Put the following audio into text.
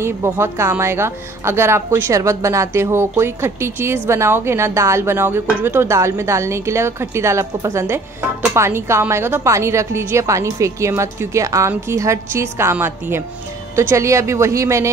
बहुत काम आएगा। अगर आप कोई शरबत बनाते हो, कोई खट्टी चीज़ बनाओगे ना, दाल बनाओगे कुछ भी, तो दाल में डालने के लिए अगर खट्टी दाल आपको पसंद है तो पानी काम आएगा, तो पानी रख लीजिए, पानी फेंकिए मत, क्योंकि आम की हर चीज़ काम आती है। तो चलिए अभी वही मैंने।